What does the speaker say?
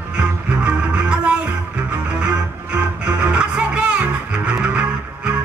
All right. I said then.